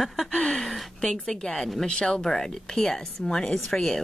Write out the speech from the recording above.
Thanks again, Michelle Bird. P.S. One is for you.